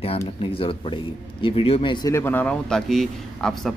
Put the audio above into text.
ध्यान रखने की ज़रूरत पड़ेगी। ये वीडियो मैं इसीलिए बना रहा हूँ ताकि आप सब।